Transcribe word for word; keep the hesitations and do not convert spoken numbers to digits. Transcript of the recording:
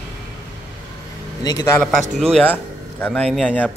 Ini kita lepas dulu ya, karena ini hanya.